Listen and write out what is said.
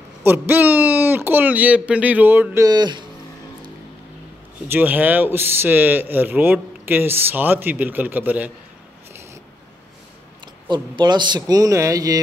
और बिल्कुल ये पिंडी रोड जो है उस रोड के साथ ही बिल्कुल कब्र है और बड़ा सुकून है। ये।